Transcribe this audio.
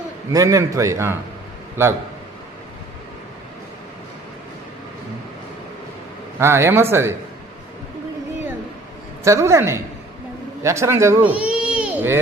నేను ట్రై. లాగు. ఏమొస్తుంది? చదువు దాన్ని, అక్షరం చదువు.